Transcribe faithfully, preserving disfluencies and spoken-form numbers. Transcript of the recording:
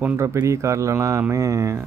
போன்ற பெரிய கார்லலாமே.